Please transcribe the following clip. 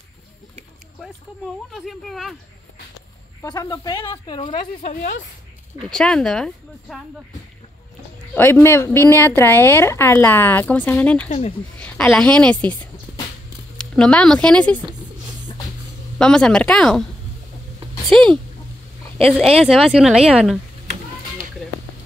Pues como uno siempre va pasando penas, pero gracias a Dios. Luchando, ¿eh? Luchando. Hoy me vine a traer a la... ¿Cómo se llama, nena? Génesis. A la Génesis. ¿Nos vamos, Génesis? Vamos al mercado. Sí. Ella se va si uno la lleva, ¿no? No creo.